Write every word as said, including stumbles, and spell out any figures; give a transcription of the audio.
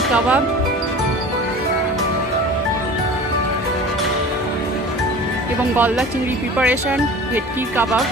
কাবাব এবং গলদা চিংড়ি প্রিপারেশন, ভেটকি কাবাব।